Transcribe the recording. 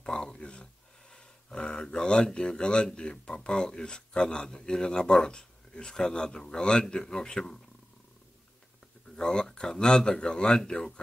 Попал из Голландии, Голландии попал из Канады. Или наоборот, из Канады в Голландию. В общем, Канада, Голландия,